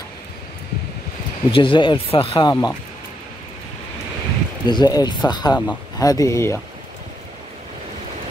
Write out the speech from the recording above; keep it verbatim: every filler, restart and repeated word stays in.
وجزائر الفخامة، جزائر الفخامة هذه هي.